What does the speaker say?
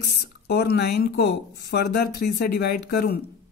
और 9 को फर्दर 3 से डिवाइड करूं।